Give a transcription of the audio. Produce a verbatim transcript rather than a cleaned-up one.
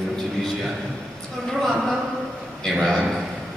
From Tunisia, From Morocco. Iraq.